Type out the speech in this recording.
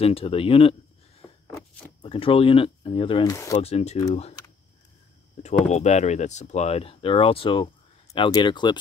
Into the unit, the control unit, and the other end plugs into the 12-volt battery that's supplied. There are also alligator clips.